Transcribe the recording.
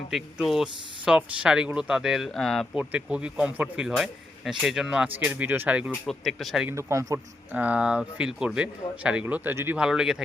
একটু সফট শাড়িগুলো তাদের পরতে খুবই কমফোর্ট ফিল হয়, সেই জন্য আজকের ভিডিও শাড়িগুলো প্রত্যেকটা শাড়ি কিন্তু কমফোর্ট ফিল করবে শাড়িগুলো। তাই যদি ভালো লেগে থাকে।